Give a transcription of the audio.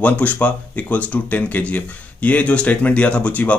One Pushpa equals to 10 KGF। ये जो statement दिया था बुच्ची।